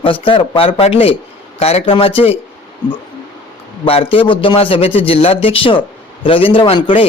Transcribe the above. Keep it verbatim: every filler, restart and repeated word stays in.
पस्कर पार पाडले. कार्यक्रमाचे भारतीय बौद्ध महासभेचे जिल्हाध्यक्ष रवींद्र वानखडे.